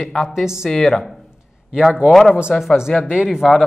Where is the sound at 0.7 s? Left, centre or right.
Centre.